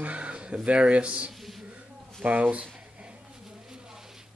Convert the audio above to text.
Various files.